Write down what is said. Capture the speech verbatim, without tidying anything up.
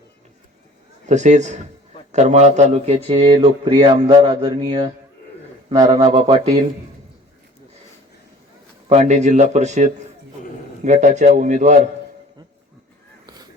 तसेच करमाळा तालुक्याचे लोकप्रिय आमदार आदरणीय नारायणआबा पाटील, पांडे जिल्हा परिषद गटाच्या उमेदवार.